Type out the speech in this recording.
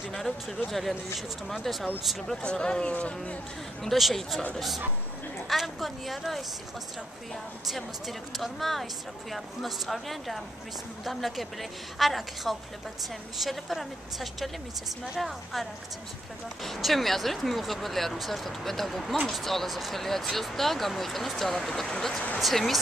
გამომდინარე, ვთვლი, რომ ძალიან დიდი შეცდომაა და ეს აუცილებლად უნდა შეიცვალოს. არა მგონია, რომ ის იყოს, რა ქვია, ცემოს დირექტორმა, ის რა ქვია, მოსწავლე ან რა ის დამლაგებელი არ აქვს ეხა უფლება ცემის. შეიძლება რამე სასჯელი მიცეს, მაგრამ არ აქვს ცემის უფლება. ჩემი აზრით მიუღებელია, რომ საერთოდ პედაგოგმა მოსწავლეზე ხელი აწიოს და გამოიყენოს ძალადობა, თუნდაც ცემის.